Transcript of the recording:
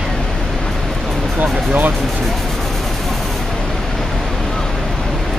I can't get the eye.